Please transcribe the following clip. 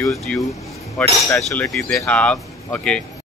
You what specialty they have. Okay.